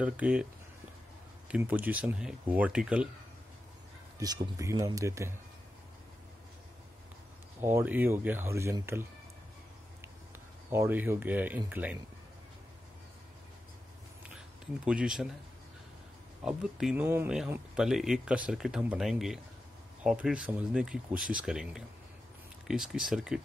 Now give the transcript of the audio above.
के तीन पोजीशन है, एक वर्टिकल जिसको भी नाम देते हैं, और ये हो गया हॉरिजॉन्टल, और ये हो गया इंक्लाइन। तीन पोजीशन है। अब तीनों में हम पहले एक का सर्किट हम बनाएंगे और फिर समझने की कोशिश करेंगे कि इसकी सर्किट।